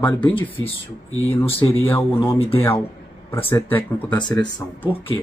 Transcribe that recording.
Bem difícil e não seria o nome ideal para ser técnico da seleção. Por quê?